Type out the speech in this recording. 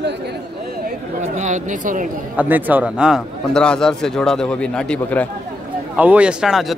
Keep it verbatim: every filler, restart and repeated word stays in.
ಹದಿನೈದು ಸಾವಿರ. ಹದಿನೈದು ಸಾವಿರನಾ? ಪಂದ್ರ ಹಜಾರ್ ಸೆ ಜೋಡಾದೆ ಹೋಗಿ ನಾಟಿ ಬಕ್ರೆ. ಅವು ಎಷ್ಟಣ್ಣ?